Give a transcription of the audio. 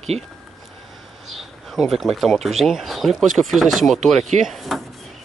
Aqui. Vamos ver como é que tá o motorzinho. A única coisa que eu fiz nesse motor aqui.